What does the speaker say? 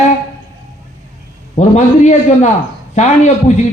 ஒரு மந்திரியே சொன்னா சாணியை பூசிக்கிட்டு.